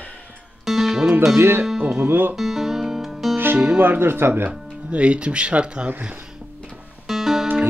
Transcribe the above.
Onun da bir okulu şeyi vardır tabi. Eğitim şart abi.